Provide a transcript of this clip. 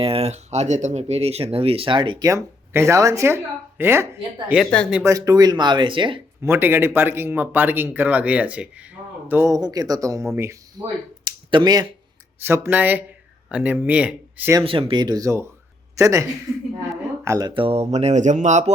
આજે તમે પહેરી છે નવી સાડી, કેમ કઈ જવાનું છે? હે, હેતાંશની બસ ટુ વ્હીલમાં આવે છે, મોટી ગાડી પાર્કિંગમાં પાર્કિંગ કરવા ગયા છે. તો હું કહેતો તો હું મમ્મી, બોલ. તમે, સપનાએ અને મેં સેમ સેમ પહેર્યું, જો છે ને? હાલો, તો મને હવે જમવા આપો.